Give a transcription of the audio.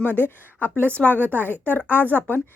मध्ये आपलं स्वागत आहे. तर आज आपण